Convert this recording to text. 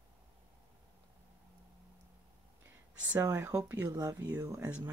So I hope you love you as much.